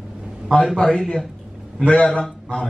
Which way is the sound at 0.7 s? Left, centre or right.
Left.